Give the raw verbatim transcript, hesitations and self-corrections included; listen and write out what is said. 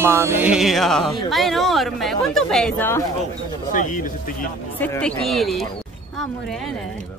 Mamma mia! Ma è enorme! Quanto pesa? sei chili, sette chili. sette chili. Ah, murene.